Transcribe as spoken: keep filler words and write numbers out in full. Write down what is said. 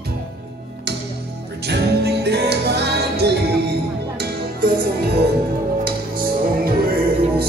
Pretending day by day that someone somewhere.